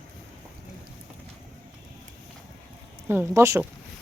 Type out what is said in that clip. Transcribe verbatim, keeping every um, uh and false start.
হুম, বসো।